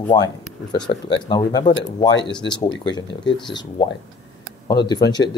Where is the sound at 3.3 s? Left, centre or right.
Centre.